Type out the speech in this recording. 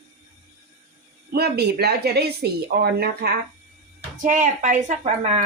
เมื่อบีบแล้วจะได้4 ออนซ์นะคะ แช่ไปสักประมาณ